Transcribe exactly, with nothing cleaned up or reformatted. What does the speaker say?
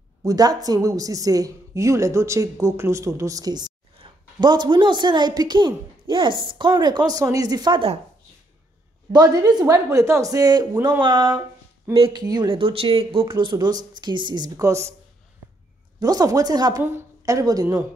With that thing wey we see say Yul Edochie go close to those kids. But we know say na e pikin. Yes, come rain, come sun, is the father. But the reason why people dey talk say we no wan make Yul Edochie go close to those kids is because because of wetin happen, everybody know.